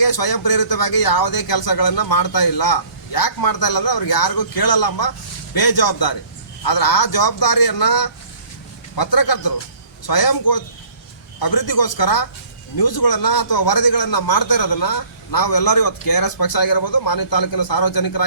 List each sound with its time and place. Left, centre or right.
0.0 s a man's voice: left